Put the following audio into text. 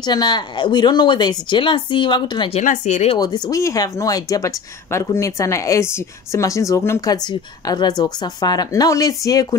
We don't know whether it's jealousy, vakuitana jealousy here or this, we have no idea, but vari kunetsana as semazvinzwa kune mukadzi ari kuratidzawo kusafara. Now let's hear.